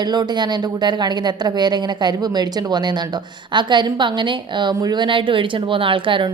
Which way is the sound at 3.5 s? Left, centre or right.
Right.